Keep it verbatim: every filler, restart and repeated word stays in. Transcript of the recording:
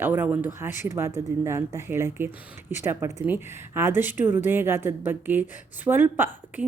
ಅವರ ಒಂದು ಆಶೀರ್ವಾದದಿಂದ ಅಂತ ಹೇಳೋಕ್ಕೆ ಇಷ್ಟಪಡ್ತೀನಿ. ಆದಷ್ಟು ಹೃದಯಾಘಾತದ ಬಗ್ಗೆ ಸ್ವಲ್ಪ.